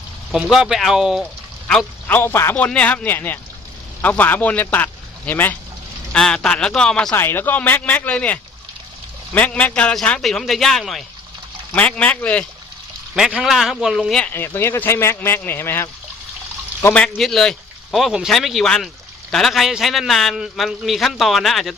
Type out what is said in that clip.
ผมก็ไปเอาฝาบนเนี่ยครับเนี่ยเอาฝาบนเนี่ยตัดเห็นไหม ตัดแล้วก็เอามาใส่แล้วก็เอาแม็กเลยเนี่ย แม็กกาช้างติดผมจะยากหน่อย แม็กเลย แม็กข้างล่างข้างบนลงเนี้ยเนี่ยตรงนี้ก็ใช้แม็กเนี่ยเห็นไหมครับ ก็แม็กยึดเลย เพราะว่าผมใช้ไม่กี่วัน แต่ถ้าใครจะใช้นานๆมันมีขั้นตอนนะอาจจะ